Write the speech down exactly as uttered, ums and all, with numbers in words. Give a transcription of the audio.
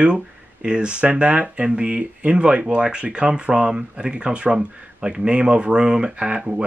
Is send that, and the invite will actually come from, I think it comes from like name of room at.